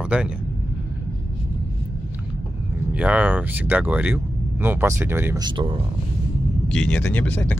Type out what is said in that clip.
Оправдание. Я всегда говорил, ну, в последнее время, что гений — это не обязательно.